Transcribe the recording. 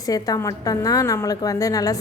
சேர்த்தா மட்டும்தான் நம்மளுக்கு வந்து நல்லா.